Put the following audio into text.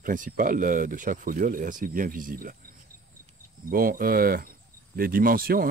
principal de chaque foliole est assez bien visible. Bon, les dimensions,